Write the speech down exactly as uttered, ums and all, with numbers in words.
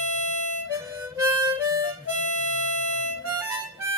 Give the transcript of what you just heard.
(no speech)